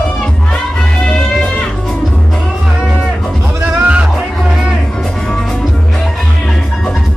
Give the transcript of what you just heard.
信長。